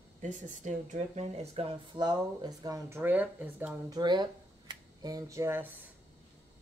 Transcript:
This is still dripping. It's going to flow. It's going to drip. It's going to drip. And just